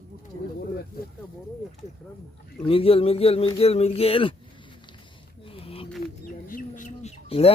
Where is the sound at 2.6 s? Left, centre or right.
Left.